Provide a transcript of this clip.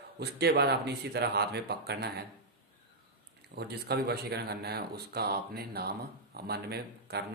उसके बाद आपने इसी तरह हाथ में पकड़ना है और जिसका भी वशीकरण करना है उसका आपने नाम मन में करना।